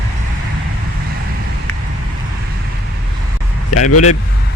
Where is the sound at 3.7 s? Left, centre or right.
Left.